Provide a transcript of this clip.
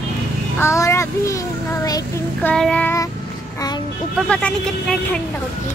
और अभी मैं वेटिंग कर रहा है एंड ऊपर पता नहीं कितना ठंड होगी।